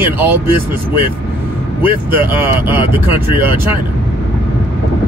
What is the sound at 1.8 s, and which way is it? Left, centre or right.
Speech, centre.